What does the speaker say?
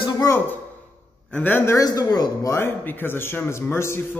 The world. And then there is the world. Why? Because Hashem is merciful.